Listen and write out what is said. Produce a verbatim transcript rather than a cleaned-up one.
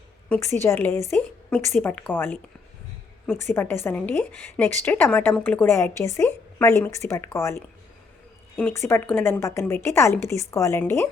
Mixie జార్లో వేసి mixie పట్టుకోవాలి. మిక్సీ పట్టేసానండి. నెక్స్ట్ టమాటా ముక్కలు కూడా యాడ్ చేసి మళ్ళీ మిక్సీ పట్టుకోవాలి. ఈ మిక్సీ పట్టుకున్న దాన్ని పక్కన పెట్టి తాలింపు తీసుకోవాలండి.